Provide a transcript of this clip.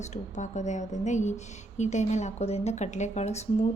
ಉಪ್ಪು ಹಾಕೋದು ಯಾವುದರಿಂದ ಈ ಟೈಮಲ್ಲಿ ಹಾಕೋದ್ರಿಂದ ಕಡಲೆಕಾಳು ಸ್ಮೂತ್.